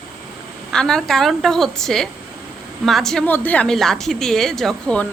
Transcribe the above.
আনার কারণটা হচ্ছে, মাঝে মধ্যে আমি লাঠি দিয়ে যখন